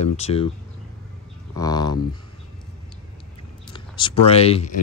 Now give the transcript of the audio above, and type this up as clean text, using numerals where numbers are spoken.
Them to spray.